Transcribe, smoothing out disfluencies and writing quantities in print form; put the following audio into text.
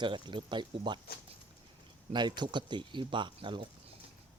กิดหรือไปอุบัติ ในทุคติวิบากนรก